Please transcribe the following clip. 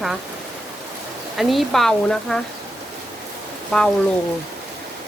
คะ อันนี้เบานะคะ เบาลง